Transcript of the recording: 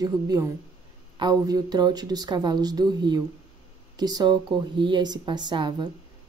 De Rubião, a ouvir o trote dos cavalos do rio, que só ocorria e se passava.